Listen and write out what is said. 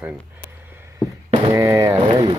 And yeah, there you